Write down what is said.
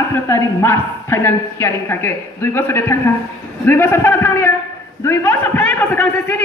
18 tarik March final hearing khake 2 bosor de thangkha, 2 bosor phano thangliya, 2 bosor thangya kho swkang se chini.